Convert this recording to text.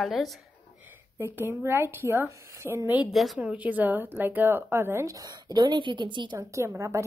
Colors. They came right here and made this one, which is a like a orange. I don't know if you can see it on camera, but